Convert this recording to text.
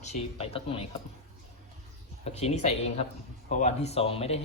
ชีไปสักหน่อยครับ ผักชีนี่ใส่เองครับ เพราะว่าที่ซองไม่ได้